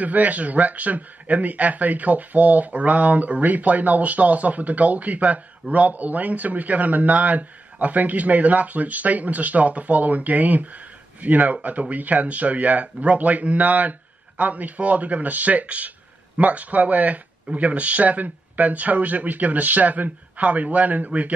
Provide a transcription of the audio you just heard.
Versus Wrexham in the FA Cup fourth round replay. Now we'll start off with the goalkeeper, Rob Lainton. We've given him a 9. I think he's made an absolute statement to start the following game, you know, at the weekend. So yeah, Rob Lainton 9. Anthony Ford, we've given a 6. Max Cleworth, we've given a 7. Ben Tozer, we've given a 7. Harry Lennon, we've given